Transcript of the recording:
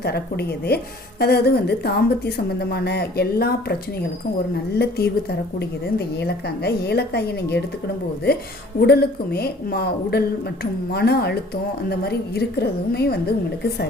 தரக்கூடியது. அதாவது வந்து தாம்பத்திய சம்பந்தமான எல்லா பிரச்சனைகளுக்கும் ஒரு நல்ல தீர்வு தரக்கூடியது இந்த ஏலக்காங்க. ஏலக்காயை நீங்கள் எடுத்துக்கிடும் போது உடலுக்குமே உடல் மற்றும் மன அழுத்தம் அந்த மாதிரி இருக்கிறதுமே வந்து உங்களுக்கு.